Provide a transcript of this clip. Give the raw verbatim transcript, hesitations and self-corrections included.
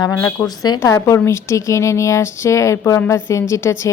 ঝামেলা করছে। তারপর মিষ্টি কিনে নিয়ে আসছে। এরপর আমরা সিএনজিটা ছেড়ে।